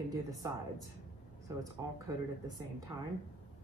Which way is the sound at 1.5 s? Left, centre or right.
Centre.